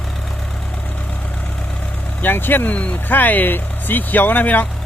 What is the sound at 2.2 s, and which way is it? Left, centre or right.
Speech, left.